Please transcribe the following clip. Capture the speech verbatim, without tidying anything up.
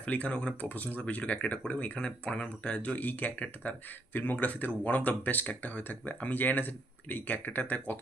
আলী খান ওখানে প্রশংসা পেয়েছিল ক্যারেক্টারটা করে, এবং এখানে অনির্বাণ ভট্টাচার্য এই ক্যারেক্টারটা তার ফিল্মোগ্রাফিতে one of the best character হয়ে থাকবে। আমি জানি না এই ক্যারেক্টারটা তার কত।